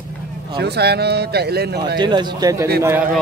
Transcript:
Siêu xe nó chạy lên đường này. Chính là chạy đường này.